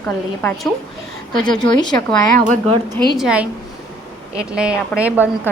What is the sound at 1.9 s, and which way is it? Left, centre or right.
Speech, centre.